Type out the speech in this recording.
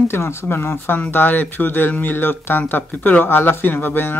Non so, non fa andare più del 1080p, però alla fine va bene.